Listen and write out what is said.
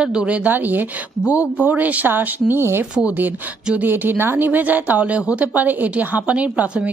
দূরে দাঁড়িয়ে বুক ভরে শ্বাস নিয়ে ফু দিন। যদি এটি না নিভে যায় তাহলে হতে পারে এটি হাঁপানির প্রাথমিক।